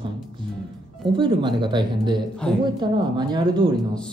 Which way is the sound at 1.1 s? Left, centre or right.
Centre.